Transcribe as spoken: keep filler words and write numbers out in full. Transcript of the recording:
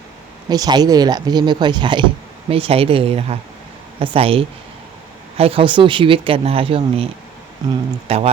ไม่ใช้เลยแหละ ไม่ใช่ไม่ค่อยใช้ ไม่ใช้เลยนะคะ อาศัย ให้เขาสู้ชีวิตกันนะคะ ช่วงนี้ อืม แต่ว่า